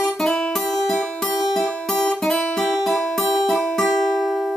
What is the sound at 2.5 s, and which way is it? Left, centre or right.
Music, centre.